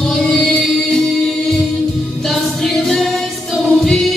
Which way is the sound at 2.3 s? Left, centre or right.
Centre.